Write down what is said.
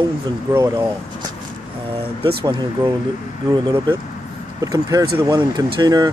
Even grow at all. This one here grew a little bit, but compared to the one in container,